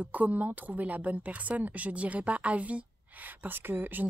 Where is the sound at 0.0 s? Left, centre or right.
Right.